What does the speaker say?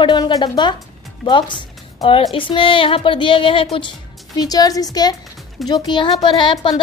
41 का डब्बा बॉक्स, और इसमें यहाँ पर दिया गया है कुछ फीचर्स इसके, जो कि यहाँ पर है 15।